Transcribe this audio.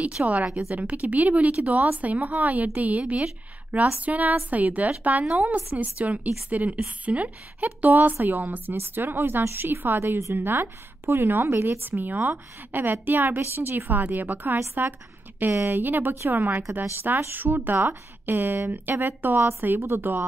2 olarak yazarım. Peki 1 bölü 2 doğal sayı mı? Hayır, değil. Bir rasyonel sayıdır. Ben ne olmasını istiyorum? X'lerin üssünün hep doğal sayı olmasını istiyorum. O yüzden şu ifade yüzünden polinom belirtmiyor. Evet, diğer 5. ifadeye bakarsak yine bakıyorum arkadaşlar. Şurada evet doğal sayı, bu da doğal.